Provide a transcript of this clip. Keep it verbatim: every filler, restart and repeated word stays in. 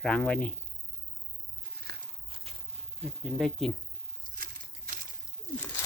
รั้งไว้นี่ ได้กินได้กิน